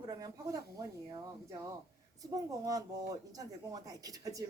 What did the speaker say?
그러면 파고다 공원이에요. 그죠? 수봉공원, 뭐 인천대공원 다 있기도 하지만.